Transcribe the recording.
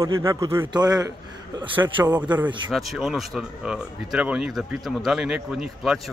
Oni negoduju, to je seča ovog drveća. Znači, ono što bi trebalo njih da pitamo, da li neko od njih plaća.